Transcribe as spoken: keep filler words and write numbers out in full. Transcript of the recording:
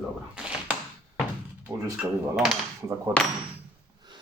Dobra. Łożyska wywalone. Zakładamy.